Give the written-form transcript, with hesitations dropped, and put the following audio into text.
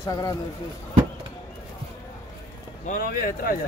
Esa grande. No, no, vieja, estrella.